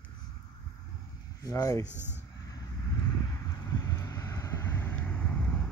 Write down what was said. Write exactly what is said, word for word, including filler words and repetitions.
Nice.